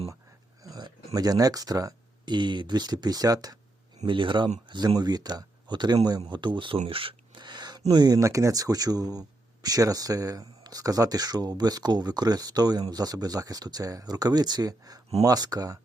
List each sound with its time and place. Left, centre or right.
0.6 s speech: right
2.2 s speech: right
4.0 s speech: right